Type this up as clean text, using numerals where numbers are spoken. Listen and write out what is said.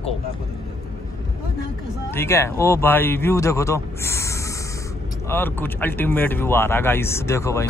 को, ठीक है। ओ भाई व्यू देखो तो, और कुछ अल्टीमेट व्यू आ रहा है गाइस, देखो भाई।